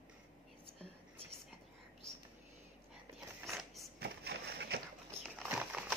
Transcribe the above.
It's a cheese and herbs, and the other is Korean barbecue.